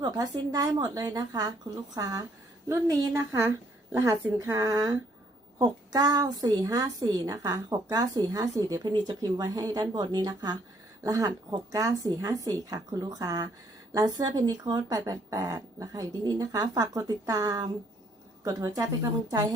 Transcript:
กับผ้าซิ่นได้หมดเลยนะคะ คุณลูกค้า รุ่นนี้นะคะ รหัสสินค้า 69454 นะคะ 69454 เดี๋ยวเพนนีจะพิมพ์ไว้ให้ด้านบนนี้นะคะ รหัส 69454 ค่ะ คุณลูกค้า ร้านเสื้อเพนนีโค้ด888 นะคะ อยู่ที่นี่นะคะ ฝากกดติดตาม กดหัวใจเป็นกำลังใจ